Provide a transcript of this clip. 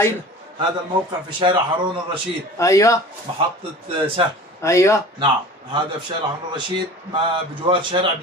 هذا الموقع في شارع هارون الرشيد. أيوه. محطة سهل. أيوه. نعم، هذا في شارع هارون الرشيد، ما بجوار شارع.